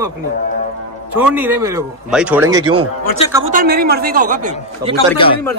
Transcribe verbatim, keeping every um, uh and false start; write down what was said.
अपनी छोड़ नहीं रहे मेरे को। भाई छोड़ेंगे क्यों? और अच्छा कबूतर मेरी मर्जी का होगा फिर। कबूतर क्या?